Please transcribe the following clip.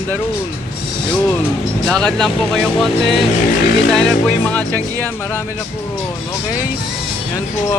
Roon. Yun. Lakad lang po kayo konti. Kikita na po yung mga tiyanggian. Marami na po roon. Okay? Yan po.